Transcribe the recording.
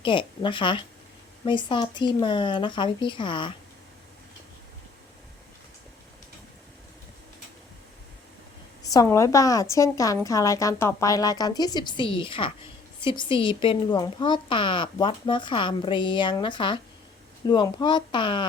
แกะนะคะ ไม่ทราบที่มานะคะพี่ๆค่ะ200 บาทเช่นกันค่ะ รายการต่อไปรายการที่ 14 ค่ะ 14 เป็นหลวงพ่อตาบวัดมะขามเรียงนะคะ หลวงพ่อตา